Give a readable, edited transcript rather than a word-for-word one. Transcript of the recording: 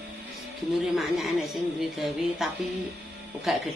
Dulure maknya enek sing duwe gawe tapi uga.